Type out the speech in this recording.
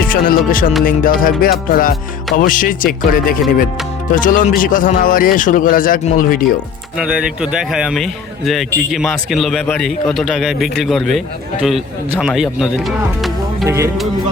ডিসক্রিপশনে location link দেওয়া থাকবে, আপনারা অবশ্যই চেক করে দেখে নেবেন। তো চলুন বেশি কথা না বাড়িয়ে শুরু করা যাক মূল ভিডিও। আপনাদের একটু দেখাই আমি যে কি কি মাছ কিনলো ব্যাপারী, কত টাকায় বিক্রি করবে একটু জানাই আপনাদের। দেখি।